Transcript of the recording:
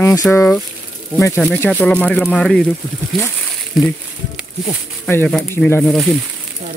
Se meja-meja atau lemari-lemari itu. Gede-gede. Nggih. Ayo Pak, bismillahirrahmanirrahim.